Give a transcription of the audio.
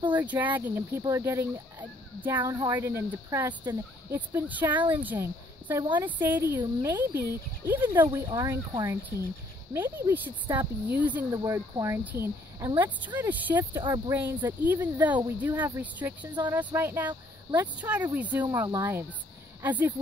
People are dragging and people are getting downhearted and depressed, and it's been challenging. So I want to say to you, maybe, even though we are in quarantine, maybe we should stop using the word quarantine and let's try to shift our brains that even though we do have restrictions on us right now, let's try to resume our lives as if